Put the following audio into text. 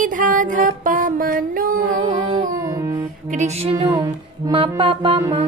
ধা ধা পা মা নো কৃষ্ণ মা পা পা মা।